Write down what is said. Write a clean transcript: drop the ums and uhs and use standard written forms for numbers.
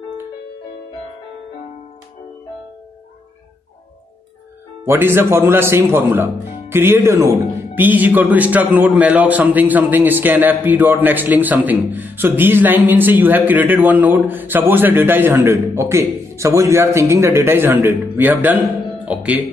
What is the formula? Same formula. Create a node. P is equal to struct node malloc something something scanf p dot next link something. So these line means you have created one node. Suppose the data is 100. Okay. Suppose we are thinking the data is 100. We have done. Okay.